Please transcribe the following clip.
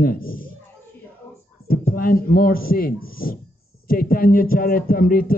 To plant more seeds. Chaitanya Charitamrita.